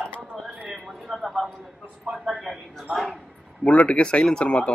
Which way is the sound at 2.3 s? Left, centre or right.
Centre.